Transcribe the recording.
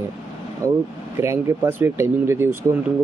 और क्रैंक के पास भी एक टाइमिंग रहती है, उसको हम तुमको।